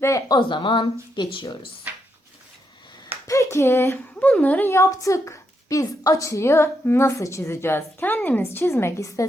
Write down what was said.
Ve o zaman geçiyoruz. Peki bunları yaptık. Biz açıyı nasıl çizeceğiz? Kendimiz çizmek istesek.